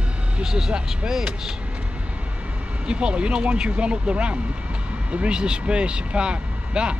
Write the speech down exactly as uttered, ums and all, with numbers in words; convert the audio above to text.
Because there's that space. Do you follow? You know, once you've gone up the ramp, there is the space to park that.